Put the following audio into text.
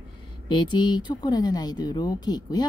매직 초코라는 아이도 이렇게 있고요.